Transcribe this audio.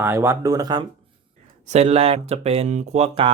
ายวัดดูนะครับ เส้นแรกจะเป็นขั้วกลาง